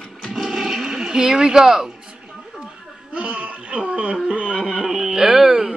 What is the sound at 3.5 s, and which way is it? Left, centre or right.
Speech, right.